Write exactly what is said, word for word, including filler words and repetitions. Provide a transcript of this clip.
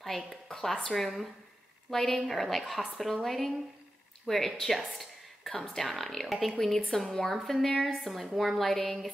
like classroom lighting or like hospital lighting where it just comes down on you. I think we need some warmth in there, some like warm lighting.